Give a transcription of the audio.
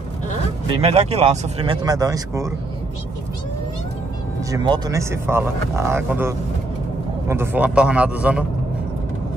Hã? Bem melhor que lá, sofrimento medão escuro. De moto nem se fala. Ah, quando for uma tornada usando.